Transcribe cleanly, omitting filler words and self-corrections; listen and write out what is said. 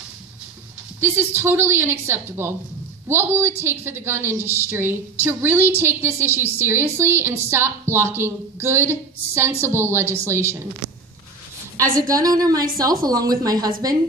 This is totally unacceptable. What will it take for the gun industry to really take this issue seriously and stop blocking good, sensible legislation? As a gun owner myself, along with my husband,